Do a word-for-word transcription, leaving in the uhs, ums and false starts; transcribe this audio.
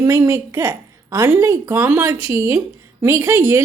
மிக்க அன்னை காமாட்சியின் மிக.